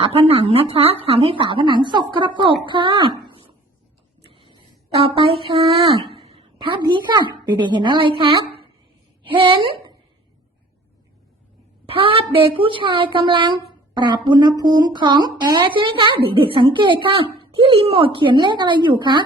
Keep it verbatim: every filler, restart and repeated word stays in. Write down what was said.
ผนังนะคะทำให้ฝาผนังสกปรกค่ะ ต่อไปค่ะ ภาพนี้ค่ะ เด็กๆเห็นอะไรคะ เห็น ภาพเด็กผู้ชายกำลังปรับอุณหภูมิของแอร์ใช่ไหมคะ เด็กๆสังเกตค่ะ ที่รีโมทเขียนเลขอะไรอยู่คะ